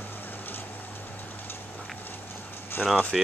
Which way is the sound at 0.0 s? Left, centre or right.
Left.